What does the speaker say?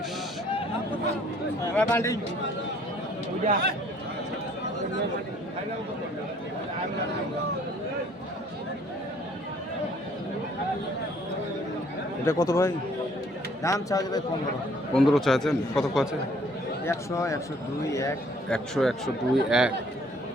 এটা কত ভাই? দাম চাওয়া যাবে 15। 15 চাইছেন, কত আছে? 100, 102, 1। 100, 102, 1।